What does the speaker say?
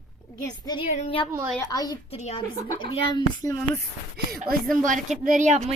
Gösteriyorum, yapma öyle, ayıptır ya, biz birer Müslümanız. O yüzden bu hareketleri yapma.